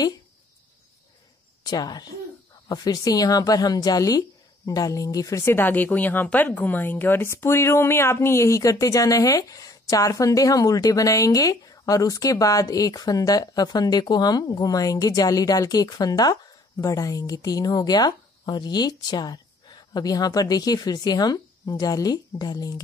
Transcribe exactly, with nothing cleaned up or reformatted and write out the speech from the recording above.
चार, और फिर से यहाँ पर हम जाली डालेंगे, फिर से धागे को यहाँ पर घुमाएंगे और इस पूरी रो में आपने यही करते जाना है। चार फंदे हम उल्टे बनाएंगे और उसके बाद एक फंदा फंदे को हम घुमाएंगे, जाली डाल के एक फंदा बढ़ाएंगे। तीन हो गया और ये चार। अब यहाँ पर देखिए फिर से हम जाली डालेंगे।